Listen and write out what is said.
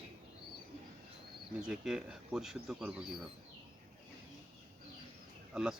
নিজেকে পরিশুদ্ধ করব কীভাবে? আল্লাহ।